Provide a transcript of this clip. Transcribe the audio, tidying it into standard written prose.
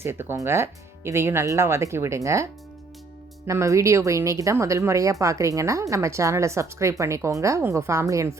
சேர்த்துக்கோங்க. இதையும் நல்லா வதக்கி விடுங்க. நம்ம வீடியோவை இன்றைக்கி தான் முதல் முறையாக பார்க்குறீங்கன்னா நம்ம சேனலை சப்ஸ்கிரைப் பண்ணிக்கோங்க. உங்கள் ஃபேமிலி அண்ட்